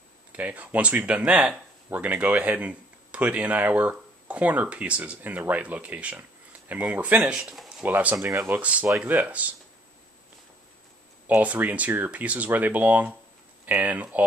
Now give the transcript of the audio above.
Okay, once we've done that, we're going to go ahead and put in our corner pieces in the right location. And when we're finished, we'll have something that looks like this. All three interior pieces where they belong, and all